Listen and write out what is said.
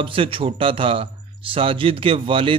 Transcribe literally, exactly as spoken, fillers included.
सबसे छोटा था। साजिद के वालिद।